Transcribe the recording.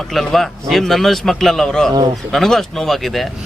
ಮಕ್ಳಲ್ವಾ, same ನನ್ನ ವಯಸ್ಸು ಮಕ್ಳಲ್ಲ ಅವರು, ನನಗೂ ಅಷ್ಟು ನೋವಾಗಿದೆ.